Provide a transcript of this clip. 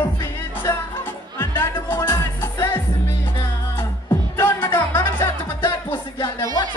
Feature. Under the moonlight, she says to me now. Turn me down, let me chat to my third pussy girl then. Watch.